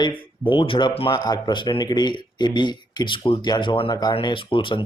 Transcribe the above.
બહુ ઝડપમાં આગ પ્રસરી નીકળી. એબી કિડ સ્કૂલ ત્યાં જ હોવાના કારણે સ્કૂલ.